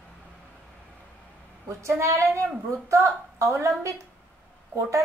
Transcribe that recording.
उच्च न्यायालयाने मृत अवलंबित कोटा.